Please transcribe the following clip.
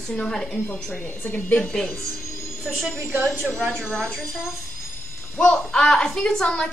To know how to infiltrate it. It's like a big base. So should we go to Roger Roger's house? Well, I think it's on like